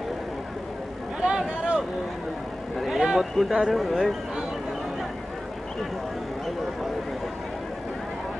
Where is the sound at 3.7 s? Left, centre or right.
Centre.